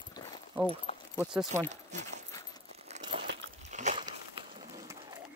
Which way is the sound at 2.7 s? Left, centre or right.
Right.